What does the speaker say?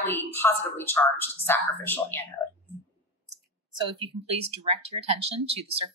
Positively charged sacrificial anode. So if you can please direct your attention to the surface.